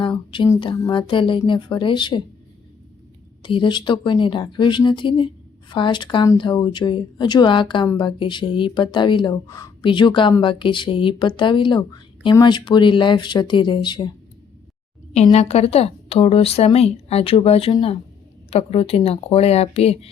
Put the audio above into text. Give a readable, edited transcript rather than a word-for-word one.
ચિંતા માથે લઈને ફરે છે. ધીરજ તો કોઈને રાખવી જ નથી ને. ફાસ્ટ કામ થવું જોઈએ. હજુ આ કામ બાકી છે એ પતાવી લઉં, બીજું કામ બાકી છે એ પતાવી લઉં, એમાં જ પૂરી લાઈફ જતી રહે છે. એના કરતાં થોડો સમય આજુબાજુના પ્રકૃતિના ખોળે આપીએ.